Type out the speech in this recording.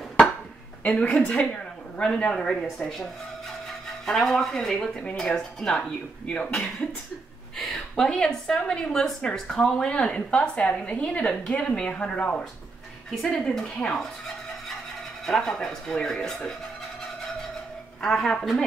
into a container, and I went running down to the radio station. And I walked in and he looked at me and he goes, "Not you. You don't get it." Well, he had so many listeners call in and fuss at him that he ended up giving me $100. He said it didn't count, but I thought that was hilarious that I happened to make.